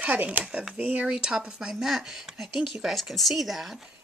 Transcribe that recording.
Cutting at the very top of my mat, and I think you guys can see that.